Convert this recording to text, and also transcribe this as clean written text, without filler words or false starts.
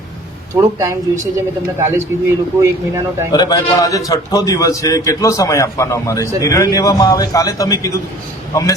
થોડોક ટાઈમ જોઈશે, જે મેં તમને કાલે જ કીધું, એ લોકો એક મહિનાનો ટાઈમ. અરે ભાઈ, પણ આજે છઠ્ઠો દિવસ છે, કેટલો સમય આપવાનો અમારે? સર, નિર્ણય લેવામાં આવે. કાલે તમે કીધું અમને.